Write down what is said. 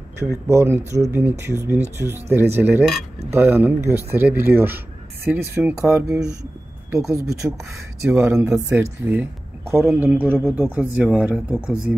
Kübik bor nitrür 1200-1300 derecelere dayanım gösterebiliyor. Silisyum karbür 9,5 civarında sertliği. Korundum grubu 9 civarı, 9.